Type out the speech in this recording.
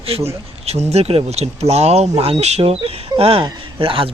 সুন্দর করে বলছেন, পোলাও, মাংস। হ্যাঁ, আজ।